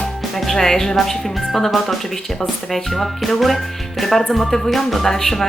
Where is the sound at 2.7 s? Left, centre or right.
Centre.